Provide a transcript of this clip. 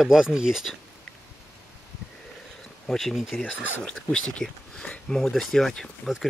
Соблазн есть. Очень интересный сорт. Кустики могут достигать в открытом.